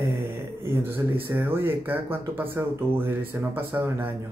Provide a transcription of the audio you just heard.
Y entonces le dice, oye, ¿cada cuánto pasa el autobús? Y le dice, no ha pasado en años.